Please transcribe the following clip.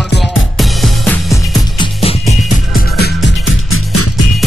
Go home.